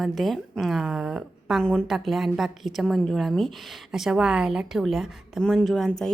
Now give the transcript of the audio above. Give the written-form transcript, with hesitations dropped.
पांगून टाकल्या आणि बाकीच्या मंजुळा मी अशा वाळायला ठेवल्या. तर मंजुळांचा.